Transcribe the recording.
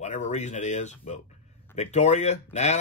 Whatever reason it is, but Victoria, 9